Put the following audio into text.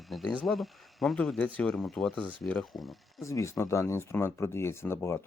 День з ладу, вам доведеться його ремонтувати за свій рахунок. Звісно, даний інструмент продається набагато.